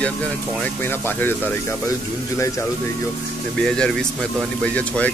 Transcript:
એમ છે ને 6 એક મહિના પાછળ જતા રહી ગયા. પછી જૂન જુલાઈ ચાલુ થઈ ગયો ને 2020માં, તો એની બીજા 6 એક.